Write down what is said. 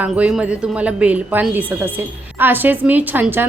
रांगोळीमध्ये तुम्हाला बेलपान दिसत असेल. असेच मी छान छान.